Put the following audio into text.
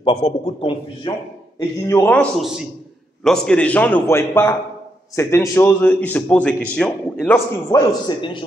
Parfois beaucoup de confusion et d'ignorance aussi. Lorsque les gens ne voient pas certaines choses, ils se posent des questions. Et lorsqu'ils voient aussi certaines choses,